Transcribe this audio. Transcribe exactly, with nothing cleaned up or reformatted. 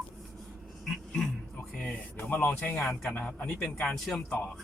โอเค เดี๋ยวมาลองใช้งานกันนะครับ อันนี้เป็นการเชื่อมต่อ